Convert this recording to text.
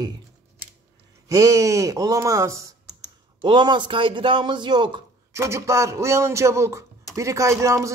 Hey, olamaz. Olamaz, kaydırağımız yok. Çocuklar uyanın çabuk. Biri kaydırağımızı